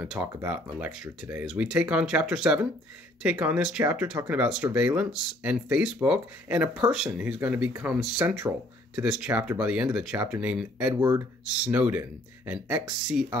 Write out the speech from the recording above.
To talk about in the lecture today as we take on chapter 7, take on this chapter talking about surveillance and Facebook and a person who's going to become central to this chapter by the end of the chapter named Edward Snowden, an ex-CIA